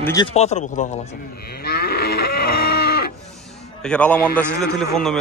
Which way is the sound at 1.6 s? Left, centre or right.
Left.